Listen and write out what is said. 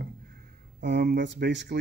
That's basically